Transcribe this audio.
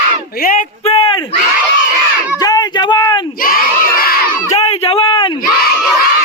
एक पेड़, जय जवान, जय जवान.